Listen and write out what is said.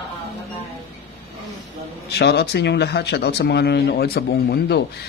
Shout out sa inyong lahat. Shout out sa mga nanonood sa buong mundo.